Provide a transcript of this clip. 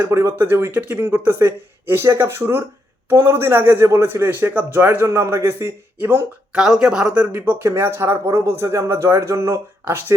পরিবর্তে যে wicket keeping করতেছে, এশিয়া কাপ শুরুর 15 দিন আগে যে বলেছিল এশিয়া কাপ জয়ের জন্য আমরা গেছি, এবং কালকে ভারতের বিপক্ষে ম্যাচ হারার পরেও বলছে যে আমরা জয়ের জন্য আসছি।